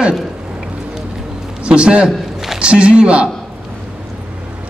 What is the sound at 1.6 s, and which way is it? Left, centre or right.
A man's voice, right.